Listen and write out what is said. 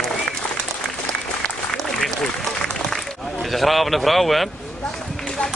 Niet goed. Het is een gravende vrouw, hè?